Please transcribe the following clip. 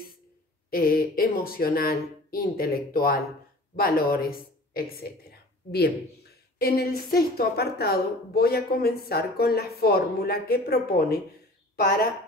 Emocional, intelectual, valores, etc. Bien, en el sexto apartado voy a comenzar con la fórmula que propone para